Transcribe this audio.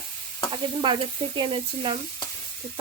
আগের দিন বাজার থেকে এনেছিলাম। তো।